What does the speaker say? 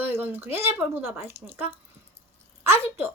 이건 그린애플보다 맛있으니까 아직도.